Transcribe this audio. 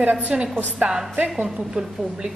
Interazione costante con tutto il pubblico.